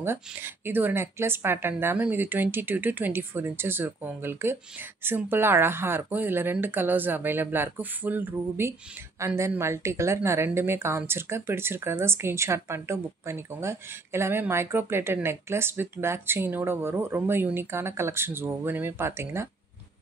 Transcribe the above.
இது ஒரு necklace pattern தான் மேம். இது 22 to 24 inches இருக்கும் உங்களுக்கு. சிம்பிளாக அழகாக இருக்கும். இதில் ரெண்டு கலர்ஸ் அவைலபிளாக இருக்குது. Full ruby and then multi colour. நான் ரெண்டுமே காமிச்சிருக்கேன். பிடிச்சிருக்கிறத ஸ்க்ரீன்ஷாட் பண்ணிட்டு புக் பண்ணிக்கோங்க. எல்லாமே micro plated necklace with back செயினோட வரும். ரொம்ப யூனிக்கான கலெக்ஷன்ஸ் ஒவ்வொன்றுமே பார்த்தீங்கன்னா.